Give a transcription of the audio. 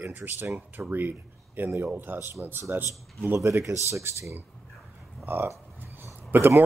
Interesting to read in the Old Testament. So that's Leviticus 16. But the more